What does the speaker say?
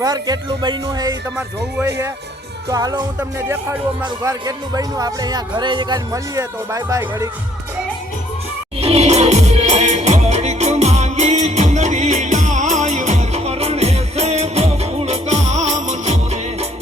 ઘર કેટલું બન્યું છે એ તમારે જોવું હોય છે તો હાલો હું તમને દેખાડું અમારું ઘર કેટલું બન્યું. આપણે અહીંયા ઘરે એકાદ મળીએ તો બાય બાય ઘડી. ઘડીક માંગી ચુંદડી લાય, વર પરણે છે ગોકુળ ગામનો રે.